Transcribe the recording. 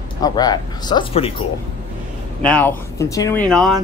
All right, so that's pretty cool. Now, continuing on.